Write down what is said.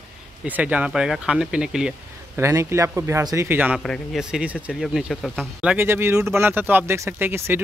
इस साइड जाना पड़ेगा खाने पीने के लिए, रहने के लिए आपको बिहार शरीफ ही जाना पड़ेगा। ये सीढ़ी से चलिए अब नीचे उतरता हूँ। हालांकि जब ये रूट बना था तो आप देख सकते हैं कि सीढ़ी।